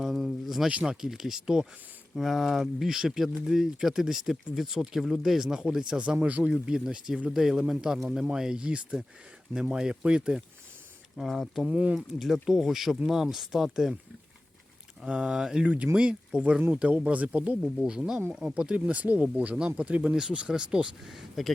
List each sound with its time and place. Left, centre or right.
0.0 s a sound: centre
0.9 s speech: centre
2.1 s speech: centre
6.0 s speech: right
6.7 s speech: centre
11.2 s speech: centre
11.7 s speech: right
12.2 s speech: centre
15.0 s speech: centre
15.6 s speech: right
16.0 s speech: centre
16.4 s speech: right
17.8 s speech: centre
21.0 s speech: centre